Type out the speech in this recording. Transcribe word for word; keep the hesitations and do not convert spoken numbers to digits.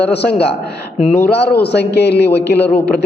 ಸಂಘ. ನೂರಾರು ಸಂಖ್ಯೆಯಲ್ಲಿ ವಕೀಲರು ಪ್ರತಿ.